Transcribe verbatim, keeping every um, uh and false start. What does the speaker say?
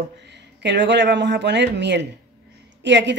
Que luego le vamos a poner miel. Y aquí